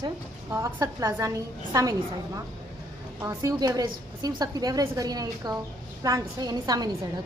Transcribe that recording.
છે અક્ષત પ્લાઝાની સામેની સાઈડમાં શિવ બેવરેજ, શિવશક્તિ બેવરેજ કરીને એક પ્લાન્ટ છે, એની સામેની સાઈડ.